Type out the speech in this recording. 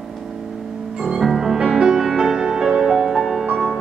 (no speech)